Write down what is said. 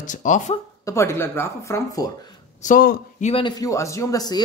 Of the particular graph from 4. So even if you assume the same